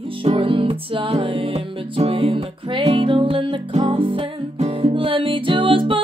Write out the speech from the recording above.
Shorten the time between the cradle and the coffin. Let me do us both.